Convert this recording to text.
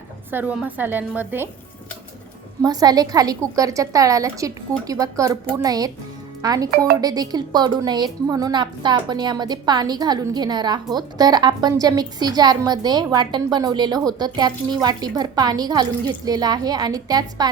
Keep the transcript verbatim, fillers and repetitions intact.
सर्व मसाल्यांमध्ये. मसाले खाली कुकरच्या तळाला चिटकू किंवा करपू नयेत आणि कोरडे देखील पडू नयेत म्हणून आता आपण यामध्ये पाणी घालून घेणार आहोत. तर आपण ज्या मिक्सी जारमध्ये वाटण बनवलेलं होतं त्यात मी वाटीभर पाणी घालून घेतलेलं आहे आणि त्याच पाणी.